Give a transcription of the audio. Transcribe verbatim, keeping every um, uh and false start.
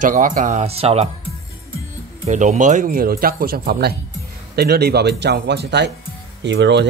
Cho các bác uh, sau lần về độ mới cũng như độ chất của sản phẩm này. Tí nữa đi vào bên trong các bác sẽ thấy. Thì vừa rồi.